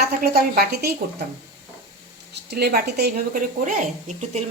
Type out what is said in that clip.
না থাকলে তো আমি বাটিতেই করতাম, স্টিলের বাটিতে এইভাবে করে করে একটু তেল।